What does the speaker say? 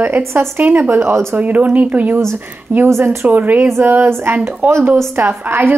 It's sustainable also. You don't need to use and throw razors and all those stuff.